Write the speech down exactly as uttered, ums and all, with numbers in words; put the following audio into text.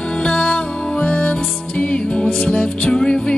Now and still what's left to reveal.